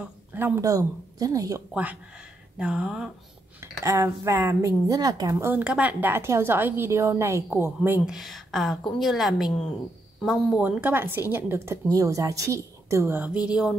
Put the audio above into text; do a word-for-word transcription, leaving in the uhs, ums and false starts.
Long đờm rất là hiệu quả. Đó. À, và mình rất là cảm ơn các bạn đã theo dõi video này của mình, à, cũng như là mình mong muốn các bạn sẽ nhận được thật nhiều giá trị từ video.